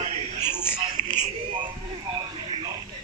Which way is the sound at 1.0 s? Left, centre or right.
Right.